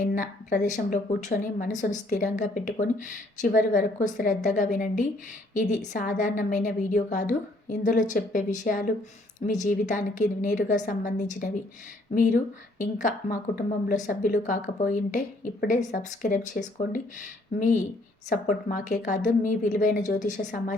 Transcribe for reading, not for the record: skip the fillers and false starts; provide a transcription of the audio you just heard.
ప్రదేశంలో కూర్చొని మనసును స్థిరంగా పెట్టుకొని చివరి వరకు శ్రద్ధగా వినండి. ఇది సాధారణమైన వీడియో కాదు. ఇందులో చెప్పే విషయాలు మీ జీవితానికి నేరుగా సంబంధించినవి. మీరు ఇంకా మా కుటుంబంలో సభ్యులు కాకపోయింటే ఇప్పుడే సబ్స్క్రైబ్ చేసుకోండి. మీ సపోర్ట్ మాకే కాదు, మీ విలువైన జ్యోతిష సమాచారం.